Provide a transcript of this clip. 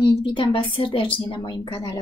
Witam Was serdecznie na moim kanale.